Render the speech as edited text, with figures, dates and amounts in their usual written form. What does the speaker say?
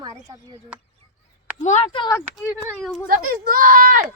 મારે ચા પીવો જોઈએ. માર તો લગી રહ્યું. સતીશ દોડ.